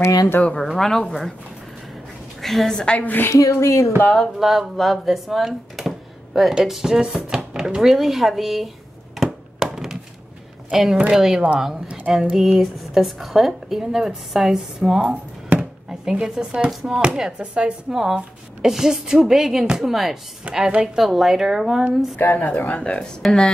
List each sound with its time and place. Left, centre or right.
0.4 s a woman's voice: centre
2.4 s a woman's voice: centre
3.0 s speech: left
3.3 s speech: left
4.2 s speech: centre
9.1 s a sound: centre
10.7 s a woman's voice: centre
20.4 s speech: centre
22.1 s a woman's voice: left; by 23.5 s centre